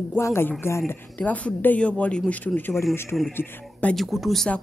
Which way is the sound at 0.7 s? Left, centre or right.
Left.